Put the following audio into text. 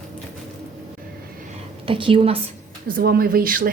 Такі у нас з вами вийшли.